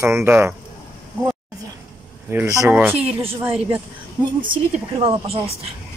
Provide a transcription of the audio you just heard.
Да. Господи. Еле жива. Она вообще еле живая, ребят. Не стелите покрывало, пожалуйста.